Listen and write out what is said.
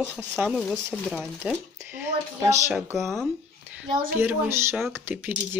Сам его собрать, да? Вот, по шагам. Первый шаг ты переделал.